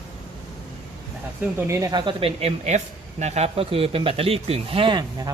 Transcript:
นะครับซึ่งตัวนี้นะครับก็จะเป็น MF นะครับก็คือเป็นแบตเตอรี่กึ่งแห้งนะครับ